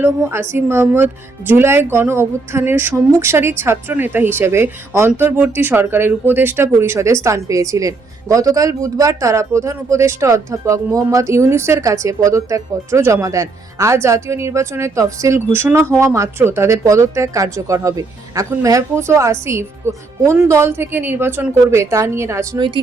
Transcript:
আলম ও আসিফ মাহমুদ জুলাই গণ অভ্যুত্থানের সম্মুখসারির ছাত্রনেতা হিসেবে অন্তর্বর্তী সরকারের উপদেষ্টা পরিষদে স্থান পেয়েছিলেন। গতকাল বুধবার তারা প্রধান উপদেষ্টা অধ্যাপক মোহাম্মদ ইউনূসের কাছে পদত্যাগপত্র জমা দেন। আজ জাতীয় নির্বাচনের তফসিল ঘোষণা হওয়া মাত্র তাদের পদত্যাগ কার্যকর হবে। এখন মাহফুজ ও আসিফ কোন দল থেকে নির্বাচন করবে তা নিয়ে রাজনৈতিক।